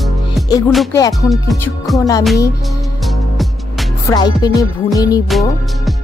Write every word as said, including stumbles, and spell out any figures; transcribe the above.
এগুলোকে এখন কিছুক্ষণ আমি ফ্রাই প্যানে ভুনে নিব।